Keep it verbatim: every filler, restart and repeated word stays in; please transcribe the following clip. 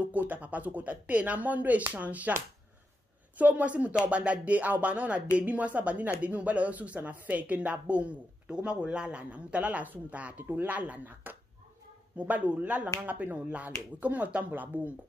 Azokota, papa azokota te. Na monde échangea. So mwasi moto akobanda de, akobanda na début, mwasi abandi na début, mobali ayosukisa na fin. Ekenda bongo, tokoma kolalana. Moto alala asu moto aya te, tolalanaka. Mobali olalanga, nga mpe na olalo, ekoma otambola bongo.